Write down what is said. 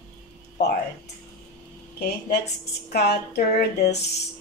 part. Okay, let's scatter this.